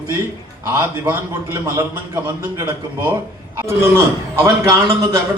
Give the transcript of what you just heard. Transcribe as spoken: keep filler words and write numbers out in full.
ആ ദിവാൻ കോട്ടിൽ മലർന്നും കമന്നും കിടക്കുമ്പോ അതിൽ നിന്ന് അവൻ കാണുന്നത് എവിടെ?